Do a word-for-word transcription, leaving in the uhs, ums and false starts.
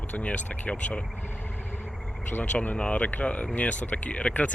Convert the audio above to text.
Bo to nie jest taki obszar przeznaczony na rekre... nie jest to taki rekreacyjny.